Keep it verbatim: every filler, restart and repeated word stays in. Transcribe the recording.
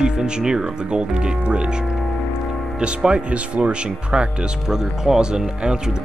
Chief engineer of the Golden Gate Bridge. Despite his flourishing practice, Brother Clausen answered the